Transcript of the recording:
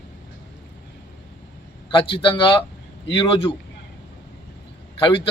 ఖచ్చితంగా ఈరోజు కవిత.